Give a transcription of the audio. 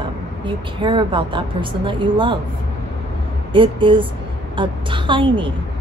You care about that person that you love. It is a tiny,